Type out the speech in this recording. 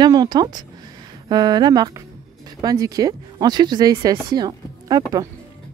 Bien montante. La marque, c'est pas indiqué. Ensuite, vous avez celle-ci. Hein. Hop.